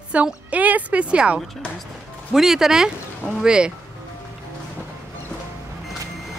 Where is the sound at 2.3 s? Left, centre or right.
Centre.